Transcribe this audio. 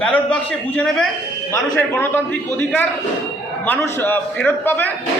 Ballot বাক্সে বুঝে নেবে, মানুষের গণতান্ত্রিক অধিকার মানুষ ফেরত পাবে।